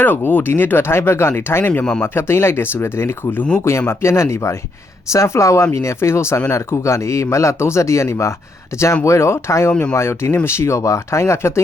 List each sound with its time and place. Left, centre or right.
0.0 s speech: left